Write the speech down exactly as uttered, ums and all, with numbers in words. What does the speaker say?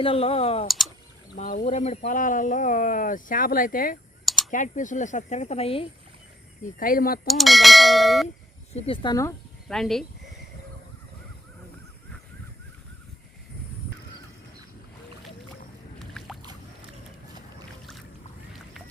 నీళ్ళల్లో మా ఊరమ్మడి పొలాలలో చేపలు అయితే క్యాట్ పీసులు తిరుగుతున్నాయి. ఈ కైలు మొత్తం ఇదంతా ఉన్నాయి, చూపిస్తాను రండి.